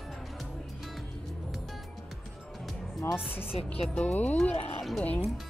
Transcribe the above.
Nossa, esse aqui é dourado, hein?